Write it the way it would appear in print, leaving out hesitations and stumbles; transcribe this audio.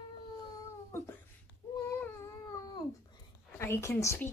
I can speak.